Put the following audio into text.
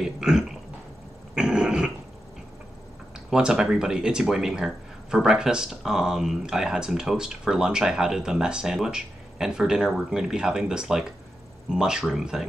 What's up, everybody? It's your boy Meme here. For breakfast, I had some toast. For lunch, I had the mess sandwich. And for dinner, we're going to be having this, like, mushroom thing.